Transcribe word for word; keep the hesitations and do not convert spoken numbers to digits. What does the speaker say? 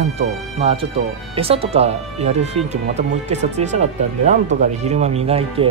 なんとまあちょっと餌とかやる雰囲気もまたもう一回撮影したかったんで、なんとかで昼間磨いて。